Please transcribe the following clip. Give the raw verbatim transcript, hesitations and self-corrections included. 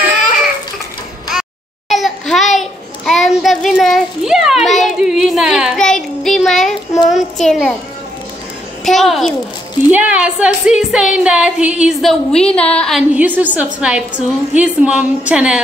Hello, hi, I am the winner. Yeah, my you're the winner. Subscribe to my mom channel. Thank Oh, you. Yeah, so she's saying that he is the winner and you should subscribe to his mom channel.